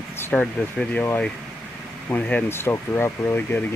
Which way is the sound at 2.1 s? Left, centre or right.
Centre.